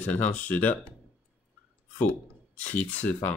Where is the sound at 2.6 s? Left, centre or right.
Left.